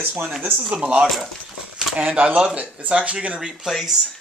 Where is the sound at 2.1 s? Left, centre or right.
Right.